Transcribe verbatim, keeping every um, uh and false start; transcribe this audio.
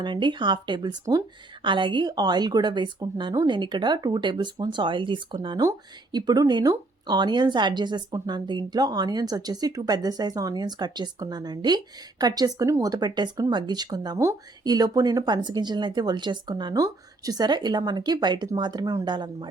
అండి half table spoon. అలాగే oil కూడా వేసుకుంటున్నాను. నేను ఇక్కడ two tablespoons oil తీసుకున్నాను. ఇప్పుడు నేను ఆనియన్స్ యాడ్ చేసేసుకుంటున్నాను. దీంట్లో ఆనియన్స్ వచ్చేసి టూ పెద్ద size onions cut చేసుకున్నానండి. కట్ చేసుకుని మూత పెట్టేసుకుని మగ్గించుకుందాము. ఈలోపు నేను పనస గింజలను అయితే ఒలిచేసుకున్నాను. చూసారా, ఇలా మనకి బయట మాత్రమే ఉండాలన్నమాట.